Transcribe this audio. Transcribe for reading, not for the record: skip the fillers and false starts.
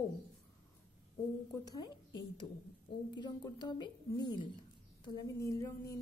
ও। ও কোথায়? এই তো ও। ও কি রং করতে হবে? নীল। তাহলে আমি নীল রং নিয়ে।